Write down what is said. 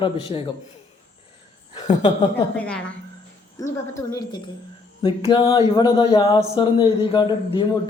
അഭിഷേകം. ഇതാ ഇനിയിപ്പോ തുണി എടുത്തിട്ട്. നിക്കാ, ഇവിടെ ദാ യാസർന്ന് എഴുതിക്കാണ്ട്.